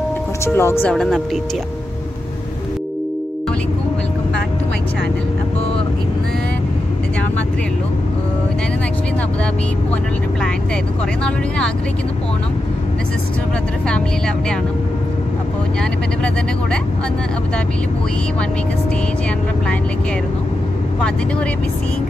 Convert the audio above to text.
കുറച്ച് വ്ളോഗ്സ് അവിടെ നിന്ന് അപ്ഡേറ്റ് ചെയ്യാം. അസ്സലാമു welcome back to my channel. അപ്പോൾ ഇന്ന് ഞാൻ മാത്രമേ ഉള്ളൂ. ഞാനിന്ന് ആക്ച്വലി ഇന്ന് അബുദാബി പോകാനുള്ളൊരു പ്ലാൻ ആയിരുന്നു. കുറേ നാളോട് ഇങ്ങനെ ആഗ്രഹിക്കുന്നു പോകണം. എന്റെ സിസ്റ്റർ ബ്രദർ ഫാമിലിയിൽ അവിടെയാണ്. അപ്പോൾ ഞാനിപ്പോൾ എന്റെ ബ്രദറിന്റെ കൂടെ വന്ന് അബുദാബിയിൽ പോയി 1 വീക്ക് സ്റ്റേ ചെയ്യാനുള്ള പ്ലാനിലേക്കായിരുന്നു. അപ്പോൾ അതിന്റെ കുറേ ബിസിയും.